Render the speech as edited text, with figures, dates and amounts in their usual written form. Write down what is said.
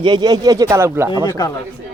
এই যে কালারগুলো। এই যে কালার।